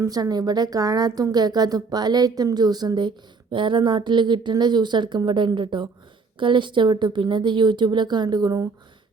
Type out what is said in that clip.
ആണ്. ഇവിടെ കാണാത്തും കേൾക്കാത്തും പല ഐറ്റം ജ്യൂസ് ഉണ്ട്. വേറെ നാട്ടിൽ കിട്ടേണ്ട ജ്യൂസ് അടക്കം ഇവിടെ ഉണ്ട് കേട്ടോ. എനിക്കെല്ലാം ഇഷ്ടപ്പെട്ടു. പിന്നെ ഇത് യൂട്യൂബിലൊക്കെ കണ്ടുക്കണു.